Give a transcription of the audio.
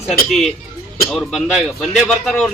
ಸರ್ತಿ ಅವ್ರು ಬಂದಾಗ ಬಂದೇ ಬರ್ತಾರ ಅವ್ರು.